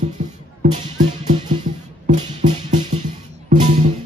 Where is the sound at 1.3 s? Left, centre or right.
Centre.